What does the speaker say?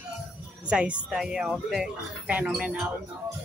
Zaista je ovde fenomenalno.